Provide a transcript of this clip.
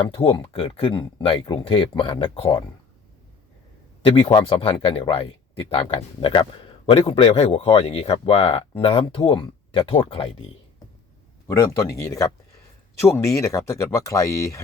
ำท่วมเกิดขึ้นในกรุงเทพมหานคร จะมีความสัมพันธ์กันอย่างไรติดตามกันนะครับ วันนี้คุณเปลวให้หัวข้ออย่างนี้ครับว่าน้ำท่วมจะโทษใครดี เริ่มต้นอย่างนี้นะครับ ช่วงนี้นะครับถ้าเกิดว่าใคร